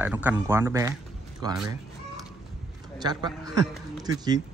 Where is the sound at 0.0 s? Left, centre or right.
Centre.